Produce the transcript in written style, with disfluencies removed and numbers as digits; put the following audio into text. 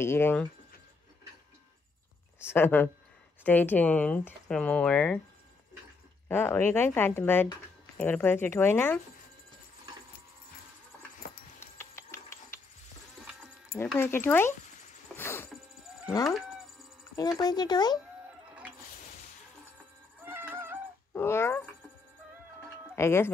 Eating. So stay tuned for more. Oh, where are you going, Phantom Bud? You gonna play with your toy now? You gonna play with your toy? No? You gonna play with your toy? Yeah. I guess.